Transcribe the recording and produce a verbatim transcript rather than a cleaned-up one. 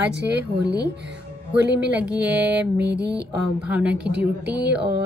आज है होली। होली में लगी है मेरी और भावना की ड्यूटी और।